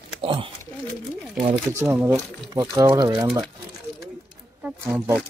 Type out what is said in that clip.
വടക്കച്ച് അന്നേരം പക്കാവട വേണ്ട.